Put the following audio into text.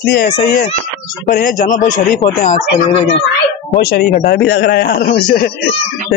इसलिए ऐसा ही है। पर ये जानवर बहुत शरीफ होते हैं आजकल, ये देखें बहुत शरीफ है, डर भी लग रहा है यार मुझे।